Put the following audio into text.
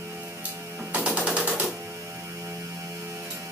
(no speech)